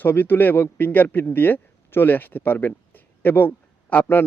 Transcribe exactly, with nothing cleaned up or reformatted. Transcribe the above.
ছবি তুলে এবং ফিঙ্গারপ্রিন্ট দিয়ে চলে আসতে পারবেন এবং আপনার।